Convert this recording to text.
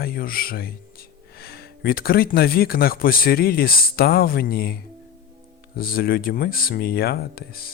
Жить, відкрить на вікнах посірілі ставні, з людьми сміятись.